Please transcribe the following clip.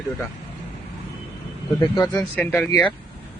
ভিডিওটা। তো দেখতে পাচ্ছেন সেন্টার গিয়ার।